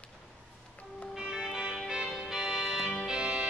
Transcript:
(no speech)